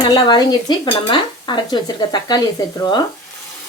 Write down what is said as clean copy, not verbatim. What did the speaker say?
நல்லா வதங்கிடுச்சு. இப்போ நம்ம அரைச்சி வச்சுருக்க தக்காளியை சேர்த்துருவோம்.